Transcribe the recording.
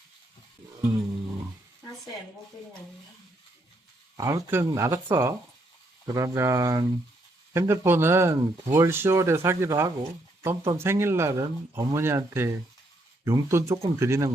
음, 500,000 ບໍ່ເປັນຫຍັງ. 아무튼 알았어. 그러면 핸드폰은 9월, 10월에 사기로 하고, 똠똠 생일날은 어머니한테 용돈 조금 드리는